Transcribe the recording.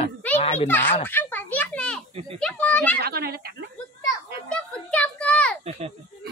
Hai bên má này. Ăn quả dép này. Con này nó cắn đấy. 100% cơ.